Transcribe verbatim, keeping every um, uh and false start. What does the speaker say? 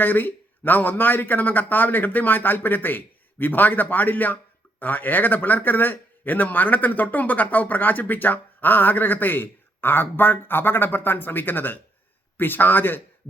കയറി നാം ഒന്നായിരിക്കണമെന്ന് കർത്താവിന്റെ ഹൃദ്യമായ താല്പര്യത്തെ, വിഭാഗിത പാടില്ല, ആ, ഏകത പിളർക്കരുത് എന്ന് മരണത്തിന് തൊട്ടു മുമ്പ് കർത്താവ് പ്രകാശിപ്പിച്ച ആ ആഗ്രഹത്തെ അപ അപകടപ്പെടുത്താൻ ശ്രമിക്കുന്നത് പിശാച്.